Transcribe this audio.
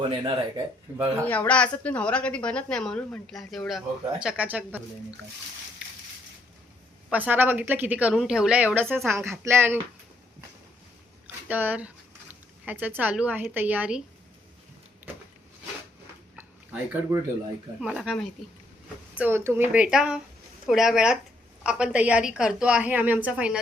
कोण येणार आहे काय बघा. एवढा असं तू नवरा कधी बनत नाही म्हणून म्हटलं तेवढं. हो काय? चकाचक. पसारा बघितलं किती करून ठेवलाय, एवढंसं सांग घातलंय आणि तर ह्याचं चालू आहे तयारी. I card कुठे ठेवलं I card? मला काय माहिती. सो तुम्ही भेटा थोड्या वेळात, आपण तयारी करतो आहे आम्ही आमचा फायनल.